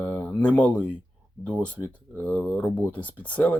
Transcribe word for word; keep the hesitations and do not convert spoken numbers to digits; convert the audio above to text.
Немалий досвід роботи з підселенням.